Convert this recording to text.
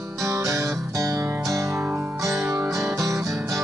(no speech)